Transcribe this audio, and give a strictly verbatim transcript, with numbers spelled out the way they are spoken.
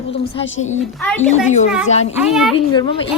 Bulduğumuz her şey iyi, iyi diyoruz yani. İyi mi bilmiyorum ama iyi.